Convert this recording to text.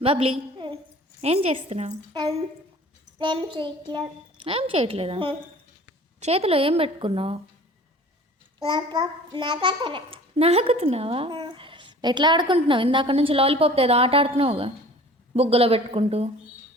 బబ్లీ, ఏం చేస్తున్నావు? ఏం చేయట్లేదు. ఏం చేయట్లేదా? చేతిలో ఏం పెట్టుకున్నావు? నాకుతున్నావా? ఎట్లా ఆడుకుంటున్నావు? ఇందాక నుంచి లాలీపాప్ ఏదో ఆట ఆడుతున్నావుగా బుగ్గలో పెట్టుకుంటూ.